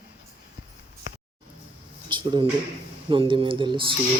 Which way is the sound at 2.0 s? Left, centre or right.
Centre.